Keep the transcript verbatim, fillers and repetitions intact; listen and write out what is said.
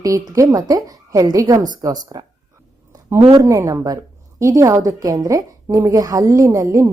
ಟೀತ್ಗೆ ಮತ್ತು ಹೆಲ್ದಿ ಗಮ್ಸ್ಗೋಸ್ಕರ. ಮೂರನೇ ನಂಬರು ಇದು ಯಾವುದಕ್ಕೆ ಅಂದರೆ ನಿಮಗೆ ಹಲ್ಲಿನಲ್ಲಿ.